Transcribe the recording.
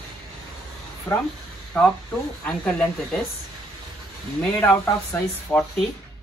From top to ankle length it is made out of size 40.